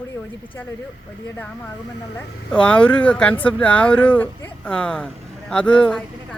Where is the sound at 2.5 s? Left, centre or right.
Centre.